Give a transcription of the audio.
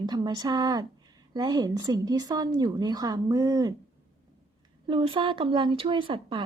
ธรรมชาติ และเห็นสิ่งที่ซ่อนอยู่ในความมืด ลูซ่ากำลังช่วยสัตว์ป่า